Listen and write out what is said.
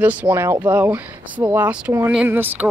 This one out though. It's the last one in this